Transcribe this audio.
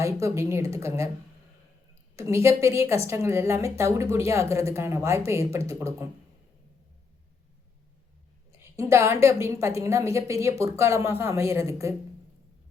வாய்ப்பு அப்படின்னு எடுத்துக்கோங்க. மிகப்பெரிய கஷ்டங்கள் எல்லாமே தவிடுபொடியாக ஆகிறதுக்கான வாய்ப்பை ஏற்படுத்தி கொடுக்கும். இந்த ஆண்டு அப்படின்னு பார்த்தீங்கன்னா மிகப்பெரிய பொற்காலமாக அமையிறதுக்கு.